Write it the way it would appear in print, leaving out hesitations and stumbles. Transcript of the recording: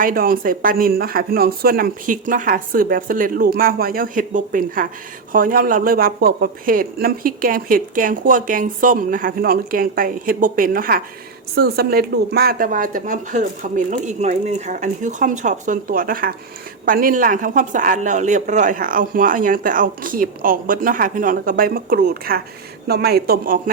ดองใส่ปลานิลเนาะค่ะพี่น้องส่วนน้ำพริกเนาะค่ะซื้อแบบสำเร็จรูปมาเพราะว่าเย้าเฮ็ดบ่เป็นค่ะ ขอยอมรับเลยว่าพวกประเภทน้ำพริกแกงเผ็ดแกงคั่วแกงส้มนะคะ พี่น้องหรือแกงไตเฮ็ดบ่เป็นเนาะค่ะซื้อสำเร็จรูปมาแต่ว่าจะมาเพิ่มขมิ้นลงอีกหน่อยนึงค่ะ อันนี้คือความชอบส่วนตัวเนาะค่ะปลานิลล้างทำความสะอาดแล้วเรียบร้อยค่ะ เอาหัวเอาหยังแต่เอาขีบออกเบิดเนาะค่ะพี่น้องแล้วก็ใบมะกรูดค่ะหน่อไม้ต้มออก